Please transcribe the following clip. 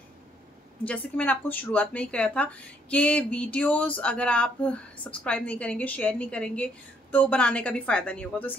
जैसे कि मैंने आपको शुरुआत में ही कहा था कि वीडियोस अगर आप सब्सक्राइब नहीं करेंगे, शेयर नहीं करेंगे तो बनाने का भी फ़ायदा नहीं होगा। तो।